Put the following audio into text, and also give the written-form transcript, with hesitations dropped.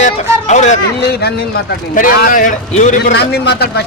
ಅವ್ರು ಇಲ್ಲಿ ನನ್ನಿಂದ ಮಾತಾಡಿ. ತಡಿ ಅಣ್ಣ, ಹೇಳಿ. ಇವ್ರಿಬ್ರು. ನನ್ನಿಂದ ಮಾತಾಡ್.